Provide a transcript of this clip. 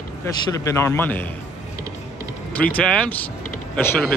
That should have been our money. 3 times? That should have been.